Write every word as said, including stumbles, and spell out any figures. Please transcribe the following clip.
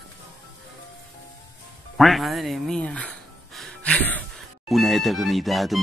Madre mía. Una eternidad.